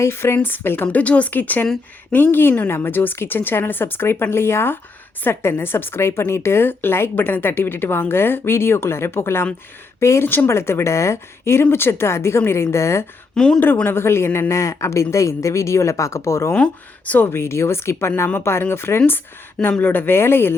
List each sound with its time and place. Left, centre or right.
0.0 s speech: left
0.9 s speech: left
10.0 s speech: left
10.2 s speech: left
13.3 s a woman's voice: centre
13.8 s speech: left
14.5 s speech: left